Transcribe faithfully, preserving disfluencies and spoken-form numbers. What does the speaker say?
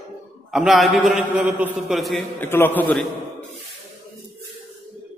আমরা আয় বিবরণী কিভাবে প্রস্তুত করেছি একটু লক্ষ্য করি।